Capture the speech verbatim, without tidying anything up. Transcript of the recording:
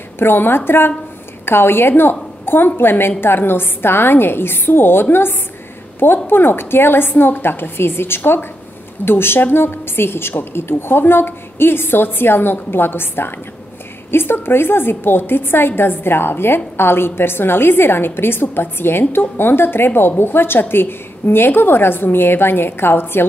Promatra kao jedno komplementarno stanje i suodnos potpunog tjelesnog, dakle fizičkog, duševnog, psihičkog i duhovnog i socijalnog blagostanja. Iz tog proizlazi poticaj da zdravlje, ali i personalizirani pristup pacijentu onda treba obuhvaćati njegovo razumijevanje kao cjelovitog.